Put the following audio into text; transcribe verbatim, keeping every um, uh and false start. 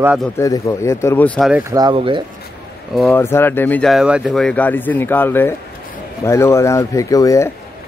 बर्बाद होते हैं। देखो ये तरबूज सारे ख़राब हो गए और सारा डैमेज आया हुआ है। देखो ये गाड़ी से निकाल रहे भाई लोग और यहाँ फेंके हुए हैं।